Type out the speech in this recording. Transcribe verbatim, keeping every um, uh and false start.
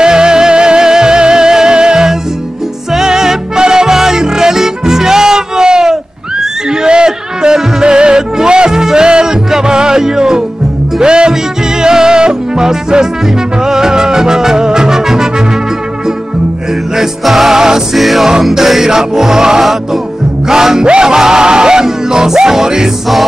Se paraba y relinchaba siete leguas el caballo que Villa más estimaba. En la estación de Irapuato cantaban los horizontes.